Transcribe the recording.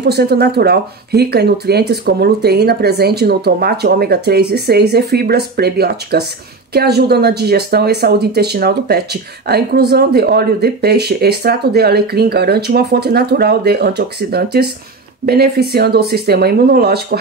100% natural, rica em nutrientes como luteína presente no tomate, ômega 3 e 6 e fibras prebióticas, que ajudam na digestão e saúde intestinal do pet. A inclusão de óleo de peixe e extrato de alecrim garante uma fonte natural de antioxidantes, beneficiando o sistema imunológico.